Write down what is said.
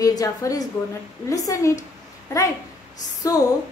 Mir Jafar is gonna listen it, right? So